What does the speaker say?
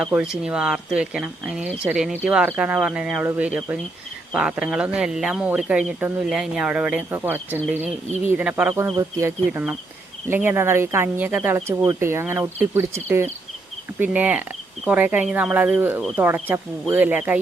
ഒഴിച്ച് ഇനി വാർത്ത് വെക്കണം. അതിന് ചെറിയ നീട്ടി വാർക്കാന്നാണ് പറഞ്ഞത്, അവൾ വരും. അപ്പോൾ ഇനി പാത്രങ്ങളൊന്നും എല്ലാം മോറി കഴിഞ്ഞിട്ടൊന്നുമില്ല. ഇനി അവിടെ ഇവിടെയൊക്കെ കുറച്ചുണ്ട്. ഇനി ഈ വീതനപ്പുറമൊക്കെ ഒന്ന് വൃത്തിയാക്കി ഇടണം. ഇല്ലെങ്കിൽ എന്താണെന്ന് പറയുക, ഈ കഞ്ഞിയൊക്കെ തിളച്ച് പോയിട്ട് അങ്ങനെ ഒട്ടിപ്പിടിച്ചിട്ട് പിന്നെ കുറേ കഴിഞ്ഞ് നമ്മളത് തുടച്ചാൽ പോവുകയല്ല. കൈ.